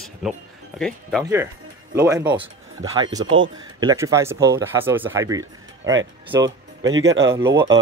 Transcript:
Nope. Okay, down here, lower end balls. The hype is a pearl, Electrify is a pearl, the Hustle is a hybrid. Alright, so when you get a lower